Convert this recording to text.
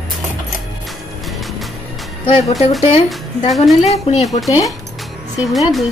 ତ ଏପଟେ ଗୋଟେ ଦାଗ ନେଲେ, ପୁଣି ଏପଟେ ସେଇଭଳିଆ 2।